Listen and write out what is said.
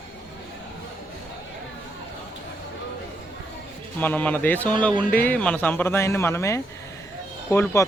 మనం మన దేశంలో ఉండి మన సంప్రదాయాన్ని మనమే కోల్పోతాం.